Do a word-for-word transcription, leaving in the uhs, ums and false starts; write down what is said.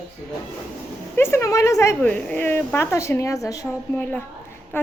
পিছনে ময়লা যাইব, বাতাসে নিয়ে যায় সব ময়লা।